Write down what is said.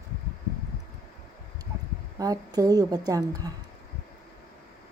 ว่าซื้ออยู่ประจำค่ะ